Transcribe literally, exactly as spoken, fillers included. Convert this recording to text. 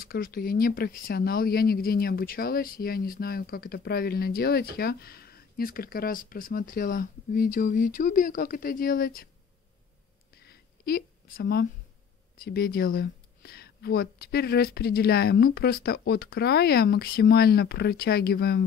Скажу, что я не профессионал, я нигде не обучалась, я не знаю, как это правильно делать. Я несколько раз просмотрела видео в YouTube, как это делать, и сама себе делаю. Вот, теперь распределяем. Мы просто от края максимально протягиваем.